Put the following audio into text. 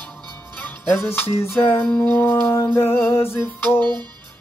As the season wonders if.